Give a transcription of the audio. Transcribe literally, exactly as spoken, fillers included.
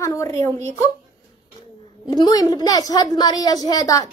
غنوريهم لكم. المهم البنات، هاد ال mariage هذا.